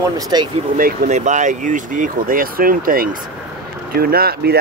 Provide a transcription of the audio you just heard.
One mistake people make when they buy a used vehicle, they assume things. Do not be that.